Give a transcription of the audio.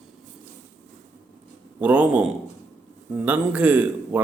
உரோமம் நன்கு.